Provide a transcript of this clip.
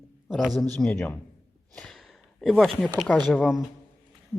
razem z miedzią. I właśnie pokażę Wam.